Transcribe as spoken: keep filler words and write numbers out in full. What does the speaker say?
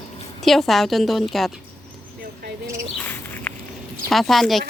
เที่ยวสาวจนโดนกัด แมวใครไม่รู้ ทาซานอย่า